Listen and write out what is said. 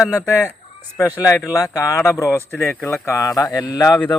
ഇന്നത്തെ സ്പെഷ്യലായിട്ടുള്ള കാട ബ്രോസ്റ്റിലേക്കുള്ള കാട എല്ലാവിധ